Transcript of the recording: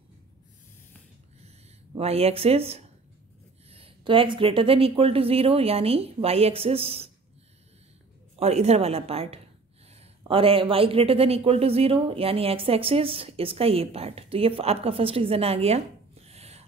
Y axis, तो x greater than equal to 0 यानी Y axis और इधर वाला पार्ट, और y greater than equal to 0 यानी एक्स एक्सिस, इसका ये पार्ट। तो ये आपका फर्स्ट रीज़न आ गया।